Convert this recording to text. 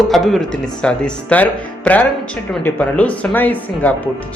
అభివృద్ధిని సాధిస్తారు. ప్రారంభించినటువంటి పనులు సునాయాసంగా పూర్తి.